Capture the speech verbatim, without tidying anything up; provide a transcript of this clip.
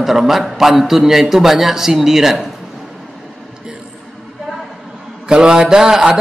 Terhormat, pantunnya itu banyak sindiran. Kalau ada ada.